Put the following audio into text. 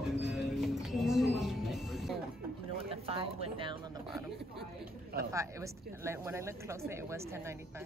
You know what? The 5 went down on the bottom. The 5, it was like when I looked closely, it was 10.95.